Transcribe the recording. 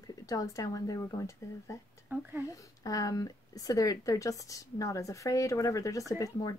dogs down when they were going to the vet. Okay. So they're just not as afraid or whatever. They're just a bit more.